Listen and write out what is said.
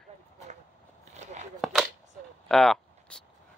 Ready for what you're gonna do. So. Oh.